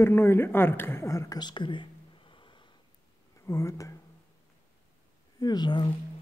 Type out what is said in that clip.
Ну или арка, арка скорее. Вот. И зал.